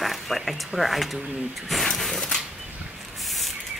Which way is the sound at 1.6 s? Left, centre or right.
Centre.